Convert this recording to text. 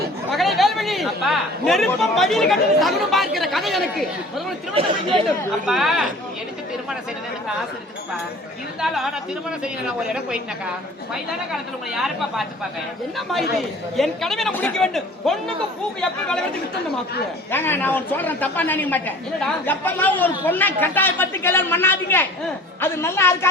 மகளே வேல்வழி, அப்பா. நெருப்பம் படியில் கட்டு சகுனம் பார்க்கிற கதை எனக்கு. முதல்ல திருமணம் முடிக்க வேண்டும். அப்பா, எனக்கு திருமணம் செய்யணும்னு எனக்கு ஆசை இருக்குதுப்பா. இருந்தாலும் நான் திருமணம் செய்யணும், நான் ஒரு இடம் போயிட்டேனாக்கா வயதான காலத்துல உங்களை யாருப்பா பாத்துப்பாங்க? என்னம்மா இது? என் கடமை நான் முடிக்க வேண்டும். பொண்ணுக்கு பூக்கு எப்ப வேலை வந்து வித்தந்த மாப்பு. ஏங்க, நான் ஒன்னு சொல்றேன், தப்பா நினைக்க மாட்டேன். என்னடா? எப்பமா ஒரு பொண்ணை கட்டாயப்பட்டு கல்யாணம் பண்ணாதீங்க, அது நல்லா இருக்கா.